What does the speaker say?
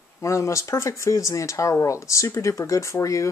One of the most perfect foods in the entire world. It's super duper good for you.